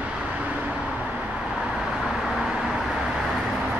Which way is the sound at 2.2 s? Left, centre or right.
Centre.